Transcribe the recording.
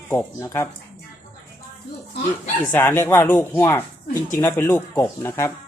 กบนะครับ อีสานเรียกว่าลูกฮวก จริงๆแล้วเป็นลูกกบนะครับ